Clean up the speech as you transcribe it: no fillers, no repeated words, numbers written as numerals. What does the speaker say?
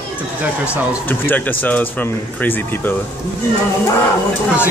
To protect ourselves. To protect ourselves from crazy people.